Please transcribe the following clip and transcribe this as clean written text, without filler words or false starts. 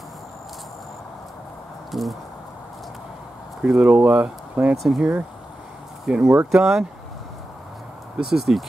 Pretty little plants in here getting worked on. This is the